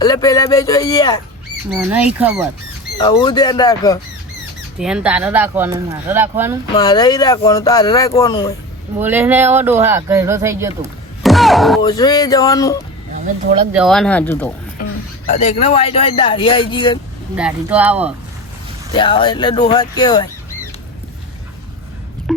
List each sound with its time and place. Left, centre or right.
0.0 s speech: centre
2.1 s speech: centre
3.0 s speech: centre
4.8 s speech: centre
6.7 s speech: centre
9.0 s speech: centre
11.8 s speech: centre
13.2 s speech: right
13.7 s speech: centre
15.3 s speech: left
17.3 s speech: centre
18.9 s speech: centre
22.3 s a sound: centre